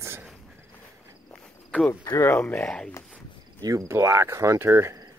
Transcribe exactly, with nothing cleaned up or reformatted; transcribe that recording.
Good girl, Maddie. You black hunter.